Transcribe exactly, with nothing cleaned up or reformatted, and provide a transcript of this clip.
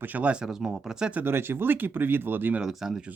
Почалася розмова про це. Це, до речі, великий привіт Володимиру Олександровичу.